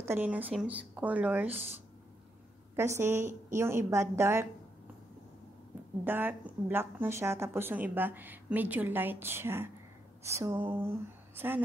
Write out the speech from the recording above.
Totally na same colors. Kasi yung iba dark, dark black na siya, tapos yung iba medyo light siya. So, sana.